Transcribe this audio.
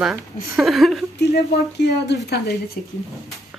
Dile bak ya. Dur bir tane de öyle çekeyim.